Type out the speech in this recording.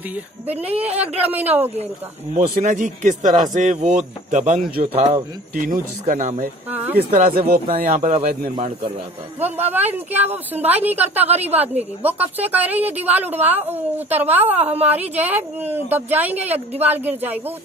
नहीं, 1-1.5 महीना हो गया इनका। मोहसिना जी, किस तरह से वो दबंग जो था, टीनू जिसका नाम है, हाँ। किस तरह से वो अपना यहाँ पर अवैध निर्माण कर रहा था? वो बाबा क्या वो सुनवाई नहीं करता गरीब आदमी की। वो कब से कह रही है दीवार उड़वाओ उतरवाओ और हमारी जो है दब जाएंगे या दीवार गिर जाएगी। वो।